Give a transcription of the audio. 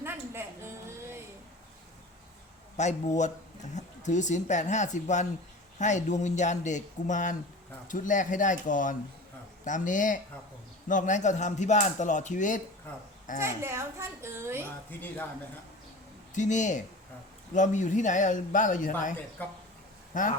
นั่นแหละเอ๋ย ไปบวชถือศีลแปด50 วัน ให้ดวงวิญญาณเด็กกุมาร ครับ ชุดแรกให้ได้ก่อน ครับ ตามนี้ ครับผม นอกนั้นก็ทำที่บ้านตลอดชีวิต ครับ ใช่แล้วท่านเอ๋ย มาที่นี่ได้ไหมฮะ ที่นี่ ครับ เรามีอยู่ที่ไหนอะบ้านเราอยู่ที่ไหน ปากเกร็ดครับ ฮะ